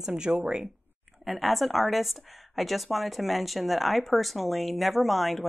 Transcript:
Some jewelry. And as an artist, I just wanted to mention that I personally never mind when